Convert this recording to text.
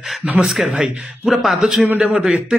ନମସ୍କାର ଭାଇ, ପୁରା ପାଦ ଛୁଇଁ ମୁଣ୍ଡିଆ ମୋର ଏତେ।